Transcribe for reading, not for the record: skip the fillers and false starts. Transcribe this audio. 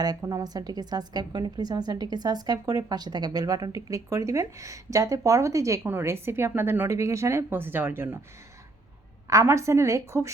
এখন আমার চ্যানেলটিকে সাবস্ক্রাইব করেনি, প্লিজ আমার চ্যানেলটিকে সাবস্ক্রাইব করে পাশে থাকা বেল বাটনটি ক্লিক করে দিবেন, যাতে পরবর্তী যে কোনো রেসিপি আপনাদের নোটিফিকেশানে পৌঁছে যাওয়ার জন্য। আমার চ্যানেলে খুব